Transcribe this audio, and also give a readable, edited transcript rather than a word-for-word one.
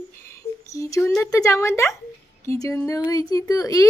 কি সুন্দর তো জামাটা, কি সুন্দর হয়েছে তো।